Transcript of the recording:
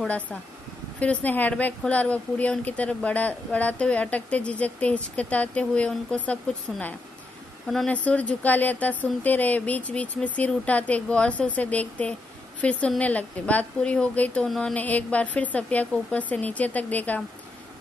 थोड़ा सा। फिर उसने हैंडबैग खोला और वह पुड़िया उनकी तरफ बढ़ाते हुए अटकते झिझकते हिचकिचाते हुए उनको सब कुछ सुनाया। उन्होंने सुर झुका लिया था, सुनते रहे, बीच बीच में सिर उठाते, गौर से उसे देखते, फिर सुनने लगते। बात पूरी हो गई तो उन्होंने एक बार फिर सफिया को ऊपर से नीचे तक देखा।